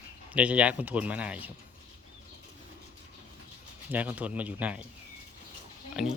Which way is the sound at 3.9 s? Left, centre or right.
Centre.